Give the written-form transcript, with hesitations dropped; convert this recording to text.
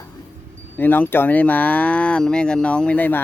นี่น้องจอยไม่ได้มา แม่กับน้องไม่ได้มา